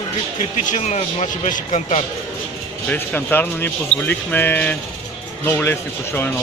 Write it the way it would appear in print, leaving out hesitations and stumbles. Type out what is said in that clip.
Критичен матч беше кантар. Беше кантар, но ние позволихме много лесни кошове на